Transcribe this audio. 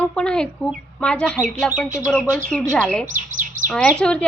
पण आहे खूप, माझ्या हाईटला पण ते बरोबर सूट झाले. याच्यावरती.